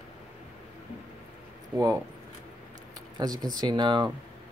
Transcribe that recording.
Well, as you can see now,